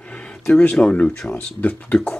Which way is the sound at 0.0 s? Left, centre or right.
Centre.